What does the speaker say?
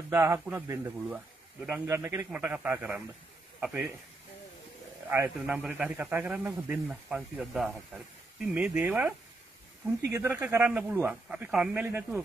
1000ක් වුණත් දෙන්න පුළුවන්. දොඩම් ගන්න කෙනෙක් මට කතා කරන්න. අපේ ආයතන නම්බරයට හරි කතා කරන්නකො දෙන්න 500 1000ක් හරි. ඉතින් මේ දේවල් පුංචි ගෙදරක කරන්න පුළුවන්. අපි කම්මැලි නැතුව.